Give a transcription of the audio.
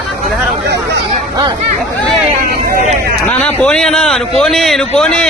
నా పోనీ అన్నా, నువ్వు పోనీ, నువ్వు పోనీ.